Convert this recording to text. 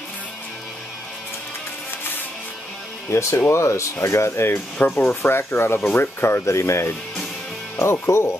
Yes, it was. I got a purple refractor out of a rip card that he made. Oh, cool.